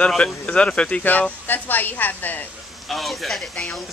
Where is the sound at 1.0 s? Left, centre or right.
Left.